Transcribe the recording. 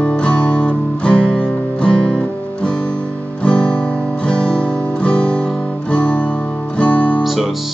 So it's